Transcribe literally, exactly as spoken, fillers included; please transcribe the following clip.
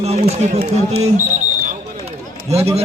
नामुष्की पत्करते या ठिकाणी.